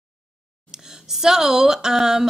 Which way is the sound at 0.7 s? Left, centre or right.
Centre.